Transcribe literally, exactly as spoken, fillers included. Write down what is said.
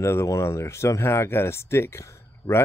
Another one on there. Somehow I got a stick right.